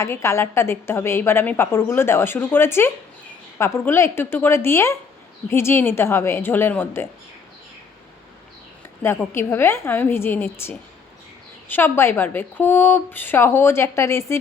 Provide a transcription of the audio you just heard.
আগে কালারটা দেখতে হবে। এইবার আমি পাঁপড়গুলো দেওয়া শুরু করেছি। পাঁপড়গুলো একটু একটু করে দিয়ে ভিজিয়ে নিতে হবে ঝোলের মধ্যে। দেখো কিভাবে আমি ভিজিয়ে নিচ্ছি। সবাই পারবে, খুব সহজ একটা রেসিপি।